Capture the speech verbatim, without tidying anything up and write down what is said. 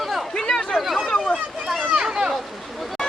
빌려줘. 여기.